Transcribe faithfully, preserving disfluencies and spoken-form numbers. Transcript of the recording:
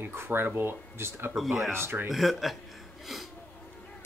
Incredible, just upper body Yeah. strength.